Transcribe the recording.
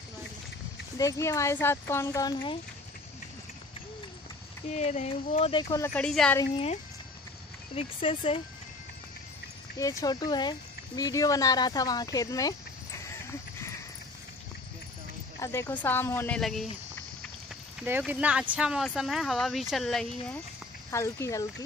देखिए हमारे साथ कौन कौन है। ये रहे, वो देखो लकड़ी जा रही है रिक्शे से। ये छोटू है, वीडियो बना रहा था वहाँ खेत में। अब देखो शाम होने लगी है। देखो कितना अच्छा मौसम है, हवा भी चल रही है हल्की हल्की।